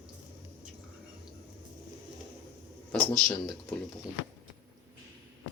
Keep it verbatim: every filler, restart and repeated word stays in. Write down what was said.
Пес мошенник по-любому.